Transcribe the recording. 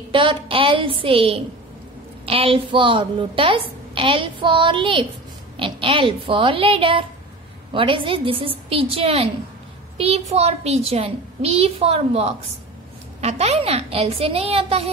Letter L से। L for lotus, L for leaf and L for ladder. What is this? This is pigeon. P for pigeon, B for box. आता है ना? L से नहीं आता है।